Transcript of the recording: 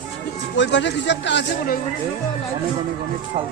ওই পাশে কিছু একটা আছে বলে, ওই পাশে। অনেক অনেক অনেক।